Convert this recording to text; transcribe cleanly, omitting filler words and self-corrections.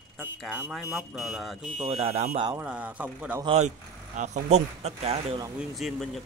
Tất cả máy móc rồi là chúng tôi là đảm bảo là không có đổ hơi, không bung, tất cả đều là nguyên zin bên Nhật.